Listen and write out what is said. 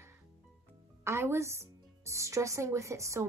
I was stressing with it so